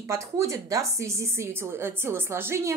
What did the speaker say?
Подходит, да, в связи с ее телосложением.